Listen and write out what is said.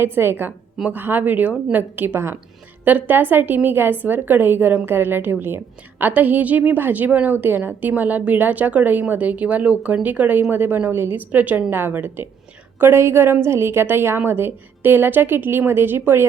आहे का? मग हा व्हिडिओ नक्की पहा. तर त्यासाठी मी गॅसवर कढई गरम करायला ठेवली आहे. आता ही जी मी भाजी बनवते ना, ती मला बिडाच्या कढईमध्ये किंवा लोखंडी कढईमध्ये बनवलेलीच प्रचंड आवडते. कढई गरम झाली की आता यामध्ये तेलाच्या किटलीमध्ये जी पळी